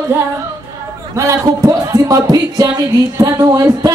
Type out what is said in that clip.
Mara kuposti mapicha nijitanue.